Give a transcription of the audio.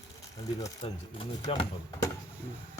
225, 250.